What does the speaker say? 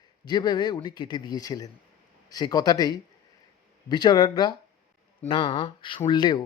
যেভাবে উনি কেটে দিয়েছিলেন। সে কথাটাই বিচারকরা না শুনলেও।